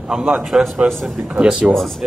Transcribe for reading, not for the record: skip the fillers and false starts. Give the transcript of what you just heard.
I'm not trespassing because Yes, you are.